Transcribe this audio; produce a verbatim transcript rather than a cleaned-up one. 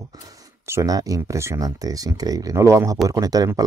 Suena impresionante, es increíble. No lo vamos a poder conectar en un